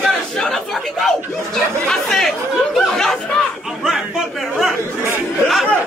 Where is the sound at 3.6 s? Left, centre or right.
Centre.